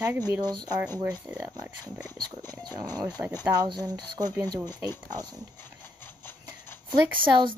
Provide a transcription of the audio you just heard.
Tiger beetles aren't worth it that much compared to scorpions. They're only worth like 1,000. Scorpions are worth 8,000. Flick sells